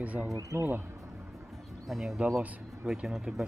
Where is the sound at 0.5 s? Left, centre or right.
Right.